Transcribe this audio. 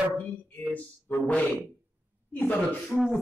He is the way. He's not the truth.